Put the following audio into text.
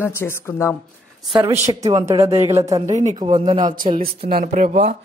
చేసుకుందాం. సర్వశక్తివంతుడ దయగల తండ్రి, నీకు వందనాలు చెల్లిస్తున్నాను ప్రభా.